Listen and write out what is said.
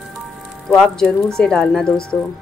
तो आप ज़रूर से डालना दोस्तों।